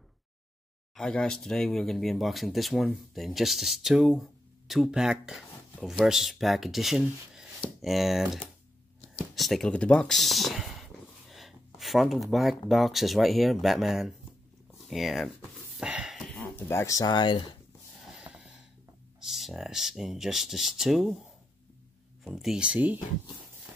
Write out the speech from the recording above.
Hi guys, today we are going to be unboxing this one, the Injustice 2 2-pack versus pack edition. And let's take a look at the box. Front of the back box is right here, Batman, and the back side says Injustice 2 from DC.